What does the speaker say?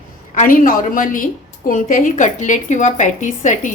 आणि नॉर्मली कोणत्याही कटलेट किंवा पॅटीससाठी.